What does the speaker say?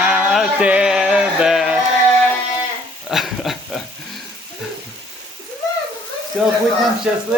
Тебе. Все, будь нам щасливі.